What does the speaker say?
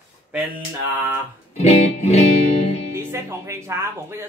เป็น preset ของเพลงช้าผมก็จะ